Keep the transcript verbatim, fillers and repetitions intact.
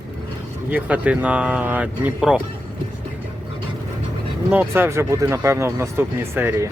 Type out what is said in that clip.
Їхати на Дніпро. Ну, це вже буде, напевно, в наступній серії.